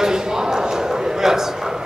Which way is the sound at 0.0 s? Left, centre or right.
Centre.